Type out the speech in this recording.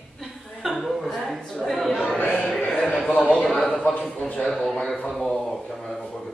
Un buon auspizio. Quella volta vedete, faccio un concerto, magari chiameremo qualche.